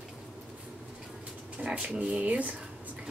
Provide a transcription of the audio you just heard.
that I can use.